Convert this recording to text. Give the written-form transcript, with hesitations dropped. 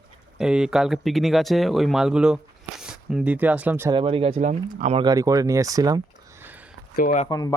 এই কালকে পিকনিক আছে, ওই মালগুলো দিতে আসলাম, স্যারের বাড়ি গেছিলাম, আমার গাড়ি করে নিয়ে এসেছিলাম। তো এখন।